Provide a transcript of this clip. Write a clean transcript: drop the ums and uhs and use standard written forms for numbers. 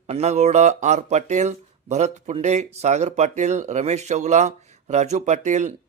Annagouda R Patil, Bharat Punde, Sagar Patil, Ramesh Chougala, Raju Patil.